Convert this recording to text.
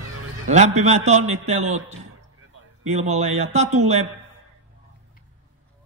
Lämpimät onnittelut Ilmolle ja Tatulle.